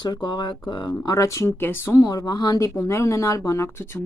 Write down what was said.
Այսօր կարող եք առաջին կեսում օրվա հանդիպումներ ունենալ, բանակցություններ։